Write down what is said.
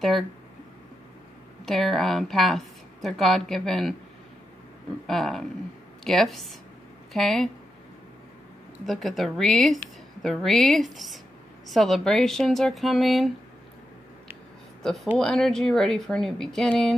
Their path, their God-given gifts. Okay. Look at the wreath, the wreaths, celebrations are coming. The Fool energy, ready for a new beginning.